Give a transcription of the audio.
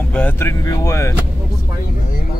बेहतरीन व्यू है।